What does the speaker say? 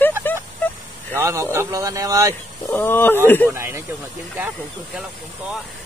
Rồi một cặp luôn anh em ơi. Ôi. Mùa này nói chung là kiếm cá cũng cá lóc cũng có.